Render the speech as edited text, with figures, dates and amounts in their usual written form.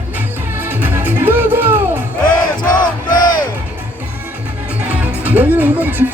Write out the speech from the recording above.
누구? 배정대! 여기는 음악.